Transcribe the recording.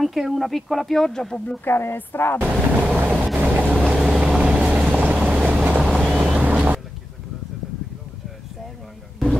Anche una piccola pioggia può bloccare strade.